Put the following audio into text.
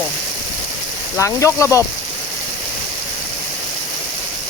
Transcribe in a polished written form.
หลังยกระบบ